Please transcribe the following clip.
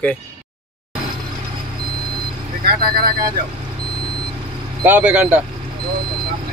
Okay. कांटा करा के आ जाओ। कहाँ पे कांटा? सामने।